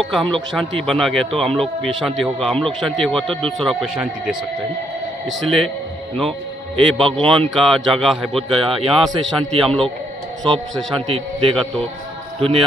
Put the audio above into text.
का हम लोग शांति बना गया तो हम लोग भी शांति होगा, हम लोग शांति होगा तो दूसरा को शांति दे सकते हैं। इसलिए ये भगवान का जगह है बोध गया, यहाँ से शांति हम लोग सबसे शांति देगा तो दुनिया।